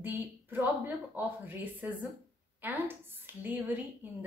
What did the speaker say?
The problem of racism and slavery in the